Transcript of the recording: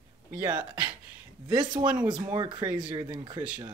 Yeah, this one was more crazier than Krisha.